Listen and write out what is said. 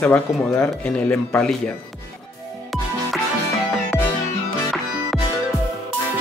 Se va a acomodar en el empalillado.